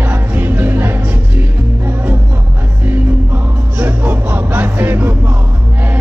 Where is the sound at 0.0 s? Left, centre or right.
Right.